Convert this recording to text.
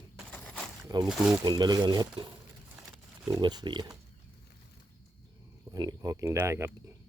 เอาลูกๆมันไปแล้วกันครับ ลูกละเสีย อันนี้พอกินได้ครับ